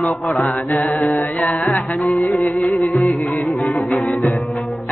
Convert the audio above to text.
مقرانا يا حنين.